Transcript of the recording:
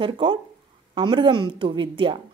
Kasarkod, Amrutham tu Vidya.